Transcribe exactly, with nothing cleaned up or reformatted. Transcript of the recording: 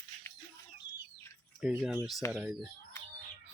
এই যে আমের চারা, এই যে।